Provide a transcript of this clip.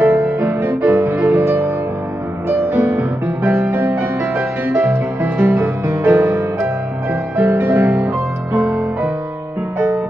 (no speech)